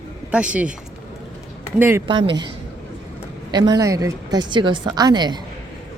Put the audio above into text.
다시 내일 밤에 MRI를 다시 찍어서 안에.